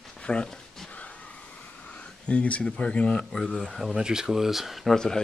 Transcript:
Front. And you can see the parking lot where the elementary school is. Northwood High.